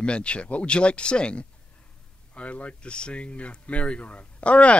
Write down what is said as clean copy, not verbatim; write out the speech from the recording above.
Dementia. What would you like to sing? I like to sing Merry-Go-Round. All right.